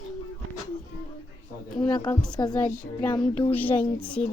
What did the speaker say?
Вона, как сказать, прям дуже интересна.